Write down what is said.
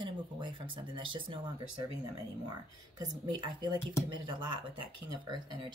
Going to move away from something that's just no longer serving them anymore. Because I feel like you've committed a lot with that King of Earth energy.